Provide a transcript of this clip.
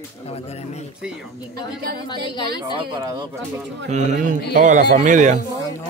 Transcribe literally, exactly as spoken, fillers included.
La bandera de México. Sí, hombre. Para dos personas. Mm, toda la familia.